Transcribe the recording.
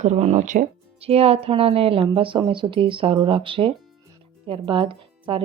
કરવાનો છે, જે આ અથાણાને લાંબા સમય સુધી સારું રાખશે. ત્યારબાદ સારી.